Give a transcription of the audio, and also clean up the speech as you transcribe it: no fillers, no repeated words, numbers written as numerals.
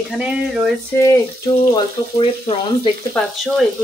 এখানে রয়েছে একটু অল্প করে প্রনস দেখতে পাচ্ছ।